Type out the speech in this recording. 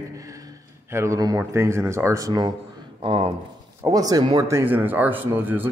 Had a little more things in his arsenal. I wouldn't say more things in his arsenal, just look.